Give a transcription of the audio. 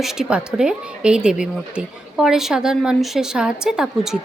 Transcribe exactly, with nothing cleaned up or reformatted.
ষষ্ঠী পাথরের এই দেবী মূর্তি। পরে সাধারণ মানুষের সাহায্যে তা পূজিত।